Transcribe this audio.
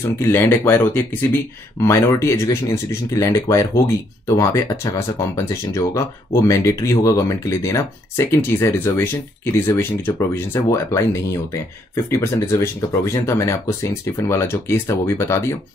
उनकी land acquire होती है, किसी भी minority education institution की लैंड एक्वायर होगी तो वहां पे अच्छा खासा कॉम्पनसेशन जो होगा वो मैंडेटरी होगा गवर्नमेंट के लिए देना। सेकंड चीज है रिजर्वेशन की, रिजर्वेशन की जो प्रोविजन है वो अप्लाई नहीं होते हैं। 50% रिजर्वेशन का प्रोविजन था, मैंने आपको सेंट स्टीफन वाला जो केस था वो भी बता दिया।